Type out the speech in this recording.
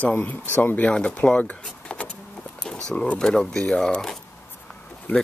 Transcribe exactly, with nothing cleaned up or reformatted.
Some, some behind the plug. It's a little bit of the uh, liquid.